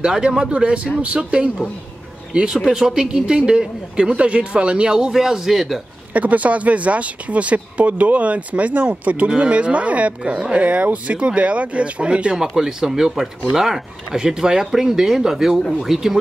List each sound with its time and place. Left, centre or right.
0.0 s speech: centre
2.3 s speech: centre
5.1 s speech: centre
6.1 s speech: right
12.4 s speech: centre